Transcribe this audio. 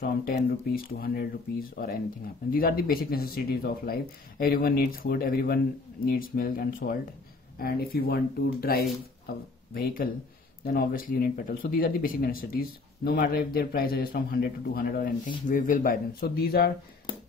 From 10 rupees to 100 rupees or anything happen. These are the basic necessities of life. Everyone needs food, everyone needs milk and salt, and if you want to drive a vehicle, then obviously you need petrol. So these are the basic necessities. No matter if their price is from 100 to 200 or anything, we will buy them. So these are